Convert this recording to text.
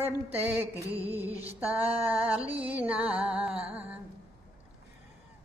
Fuente cristalina.